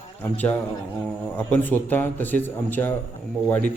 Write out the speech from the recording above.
आमच्या आपण स्वतः तसेच आमच्या वाडीत.